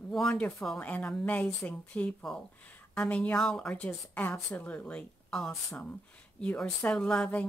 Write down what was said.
Wonderful and amazing people. I mean, y'all are just absolutely awesome. You are so loving.